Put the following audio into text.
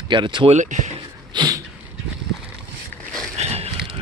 Got a toilet.